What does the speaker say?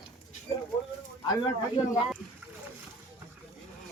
அதுதான்.